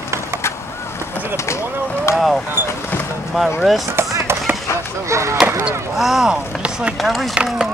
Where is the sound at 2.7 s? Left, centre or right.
Left.